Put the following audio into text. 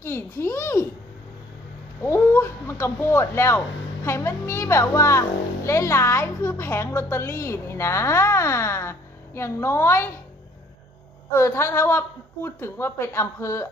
กี่ที่ โอ้ยมันกระโพดแล้ว ให้มันมีแบบว่าหลายๆ คือแผงลอตเตอรี่นี่นะ อย่างน้อย ถ้าว่าพูดถึงว่าเป็นอำเภอ